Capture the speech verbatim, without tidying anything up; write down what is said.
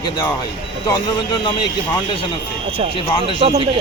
দেওয়া হয়। চন্দ্রবেন্দ্র নামে একটি ফাউন্ডেশন আছে, আচ্ছা। সেই ফাউন্ডেশন থেকে।